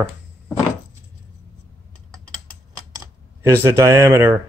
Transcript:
Is the diameter.